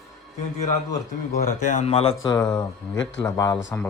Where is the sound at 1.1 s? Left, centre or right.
Left.